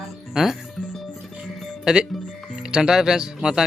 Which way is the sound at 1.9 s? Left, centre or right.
Centre.